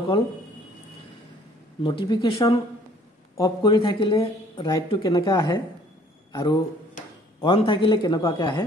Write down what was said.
অকল notification of কৰি থাকিলে ৰাইটটো কেনেকৈ আহে আৰু অন থাকিলে কেনেকুৱাকৈ আহে।